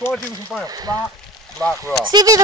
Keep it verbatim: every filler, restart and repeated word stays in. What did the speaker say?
As you can find a flat black rock. Stevie, the